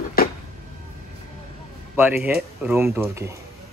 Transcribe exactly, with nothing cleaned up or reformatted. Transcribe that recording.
बारी है room tour की।